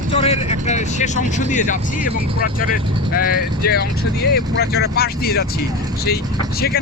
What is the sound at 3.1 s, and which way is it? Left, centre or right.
Speech, left.